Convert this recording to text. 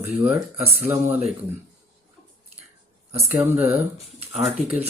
Viewer, আসসালামু আলাইকুম। আজকে আমরা আর্টিকেল।